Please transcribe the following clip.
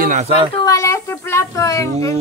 ¿Cuánto vale este plato en